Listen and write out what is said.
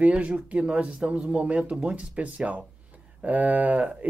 Vejo que nós estamos num momento muito especial.